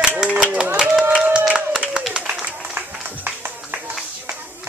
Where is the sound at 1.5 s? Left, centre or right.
Centre.